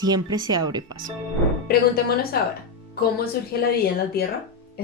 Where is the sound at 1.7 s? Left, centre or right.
Left.